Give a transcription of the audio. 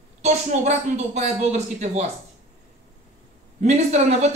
Точно обратното правят българските власти. Министърът на